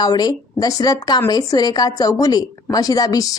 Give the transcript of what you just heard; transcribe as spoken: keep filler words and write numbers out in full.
Gawade, Dasharath Kamble, Surekha Chougule, Mashida.